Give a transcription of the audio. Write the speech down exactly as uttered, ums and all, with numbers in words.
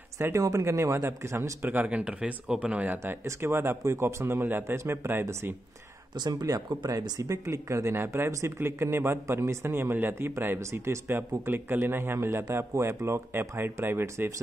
Setting open करने के बाद आपके सामने इस प्रकार का इंटरफेस ओपन हो जाता है। इसके बाद आपको एक ऑप्शन मिल जाता है इसमें प्राइवेसी, तो सिंपली आपको प्राइवेसी पे क्लिक कर देना है। प्राइवेसी पे क्लिक करने के बाद परमिशन ये मिल जाती है प्राइवेसी, तो इस पर आपको क्लिक कर लेना है। यहाँ मिल जाता है आपको app lock, app hide, private safe.